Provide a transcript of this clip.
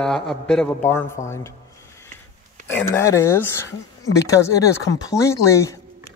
A bit of a barn find. And that is because it is completely